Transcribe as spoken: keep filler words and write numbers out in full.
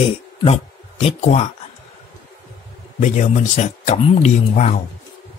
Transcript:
Đọc kết quả. Bây giờ mình sẽ cắm điện vào.